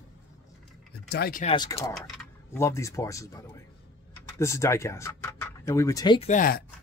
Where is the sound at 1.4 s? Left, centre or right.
Centre.